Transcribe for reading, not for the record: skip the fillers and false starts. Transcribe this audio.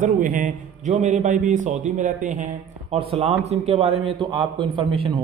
हुए हैं। जो मेरे भाई भी सऊदी में रहते हैं और सलाम सिम के बारे में तो आपको इन्फॉर्मेशन हो।